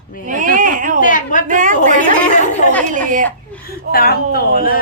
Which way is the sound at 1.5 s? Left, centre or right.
Right.